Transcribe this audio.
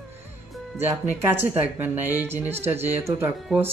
যে আপনি কাছে থাকবেন না, এই জিনিসটা যে এতটা কষ্ট।